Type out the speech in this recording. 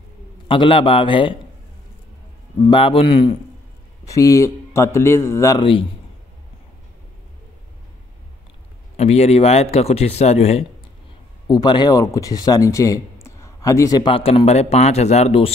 अगला बाब है बाबुन फ़ी क़त्ल ज़र्री। अब ये रिवायत का कुछ हिस्सा जो है ऊपर है और कुछ हिस्सा नीचे है। हदीस पाक का नंबर है 5200।